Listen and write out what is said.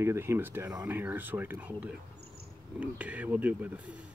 Get the hemostat on here so I can hold it. Okay, we'll do it by the